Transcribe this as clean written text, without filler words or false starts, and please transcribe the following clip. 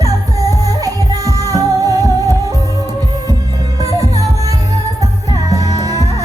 เขาซื้อให้เรา เมื่อวันสงกราน